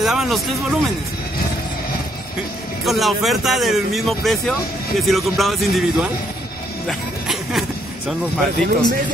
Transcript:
Daban los tres volúmenes. Con la oferta del mismo precio que si lo comprabas individual. Son los malditos.